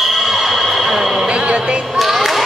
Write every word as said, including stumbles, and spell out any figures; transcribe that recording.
Thank you, thank you.